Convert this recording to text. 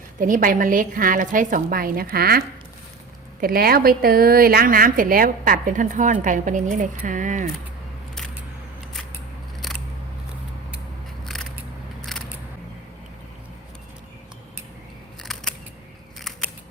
แต่นี่ใบมันเล็กค่ะ เราใช้2ใบนะคะ เสร็จแล้วใบเตยล้างน้ำเสร็จแล้วตัดเป็นท่อนๆใส่ลงไปในนี้เลยค่ะ